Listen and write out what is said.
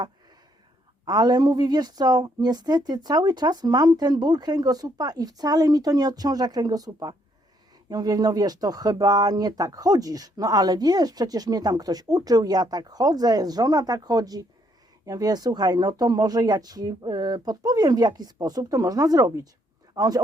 Ale mówi, wiesz co, niestety cały czas mam ten ból kręgosłupa i wcale mi to nie odciąża kręgosłupa. Ja mówię, no wiesz, to chyba nie tak chodzisz. No ale wiesz, przecież mnie tam ktoś uczył, ja tak chodzę, żona tak chodzi. Ja mówię, słuchaj, no to może ja ci podpowiem, w jaki sposób to można zrobić. A on się,